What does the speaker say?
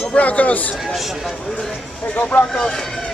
Go Broncos! Hey, go Broncos!